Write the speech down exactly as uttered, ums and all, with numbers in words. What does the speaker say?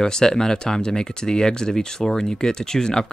You have a set amount of time to make it to the exit of each floor, and you get to choose an upgrade.